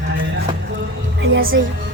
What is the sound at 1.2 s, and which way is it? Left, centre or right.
Speech, right.